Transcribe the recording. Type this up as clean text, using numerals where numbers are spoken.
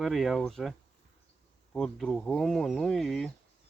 Тепер я вже по-другому, ну і.